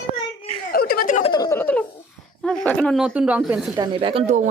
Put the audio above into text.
উঠে পারছি না, তোলো তোলো তোলো। এখন ও নতুন রং পেন্সিলটা নেবে, এখন দেবো।